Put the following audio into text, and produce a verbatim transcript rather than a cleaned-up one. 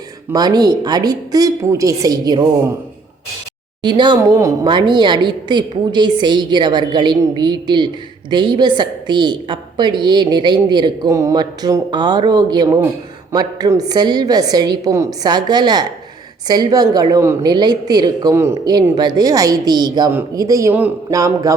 மணி அடித்து பூஜை செய்கிறோம். தினமும் மணி அடித்து பூஜை செய்கிறவர்களின் வீட்டில் தெய்வ சக்தி அப்படியே நிறைந்திருக்கும் மற்றும் ஆரோக்கியமும் மற்றும் செல்வ செழிப்பும் சகல செல்வங்களும் நிலைத்திருக்கும் என்பது ஐதீகம். இதையும் நாம்.